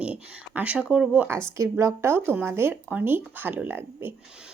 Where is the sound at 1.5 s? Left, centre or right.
Right.